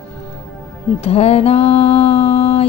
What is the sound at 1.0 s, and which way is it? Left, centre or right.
Music, left.